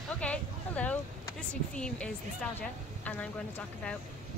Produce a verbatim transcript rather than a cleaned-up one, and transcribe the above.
Okay, hello. This week's theme is nostalgia, and I'm going to talk about